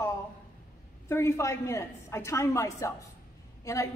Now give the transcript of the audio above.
35 minutes. I timed myself. And I